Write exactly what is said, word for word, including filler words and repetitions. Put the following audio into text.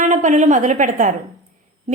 పనులు మొదలు పెడతారు.